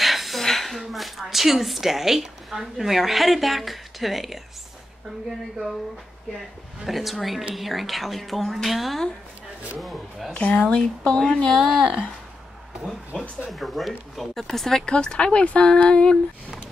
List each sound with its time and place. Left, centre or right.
0.0 s speech: centre
6.9 s speech: centre
10.3 s speech: left
13.1 s speech: left
13.5 s speech: centre
14.9 s speech: left